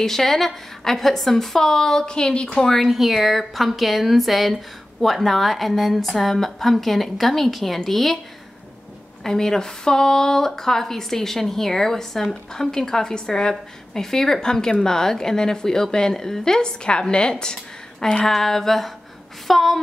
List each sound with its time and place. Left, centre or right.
0.0 s speech: centre
2.0 s a woman's voice: left
2.8 s a woman's voice: centre
9.2 s a woman's voice: centre
18.2 s a woman's voice: centre